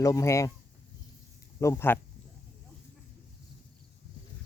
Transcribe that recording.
ลมแฮง ลมพัด